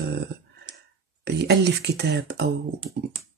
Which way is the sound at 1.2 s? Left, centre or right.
Right.